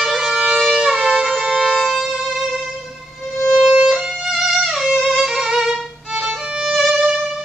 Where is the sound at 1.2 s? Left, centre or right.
Centre.